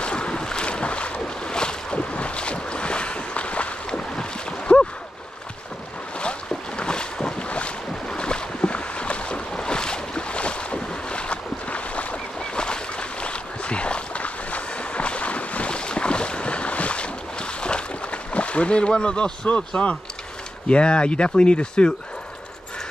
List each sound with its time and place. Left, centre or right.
0.0 s boat: left
4.1 s a sound: left
6.1 s boat: left
12.4 s boat: left
20.6 s speech: left